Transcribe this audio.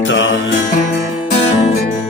Time.